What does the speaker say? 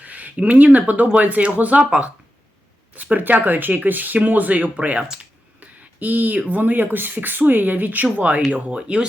І мені не подобається його запах, спиртякою чи якоюсь хімозою пре. І воно якось фіксує, я відчуваю його. І ось.